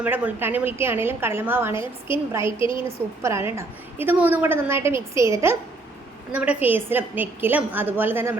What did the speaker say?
നമ്മുടെ മുൾട്ടാണി മുൾട്ടി ആണെങ്കിലും കടലമാവാണെങ്കിലും സ്കിൻ ബ്രൈറ്റനിങ്ങിന് സൂപ്പറാണ് കേട്ടോ. ഇത് മൂന്നും കൂടെ നന്നായിട്ട് മിക്സ് ചെയ്തിട്ട് നമ്മുടെ ഫേസിലും നെക്കിലും അതുപോലെ തന്നെ നമ്മുടെ